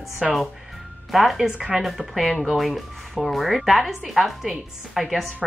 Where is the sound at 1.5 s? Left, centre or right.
Right.